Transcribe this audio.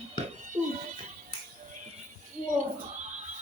Wow.